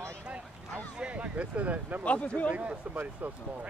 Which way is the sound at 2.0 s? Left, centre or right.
Left.